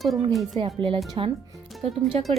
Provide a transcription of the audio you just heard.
करून घ्यायचं आहे आपल्याला छान. तर तुमच्याकडे.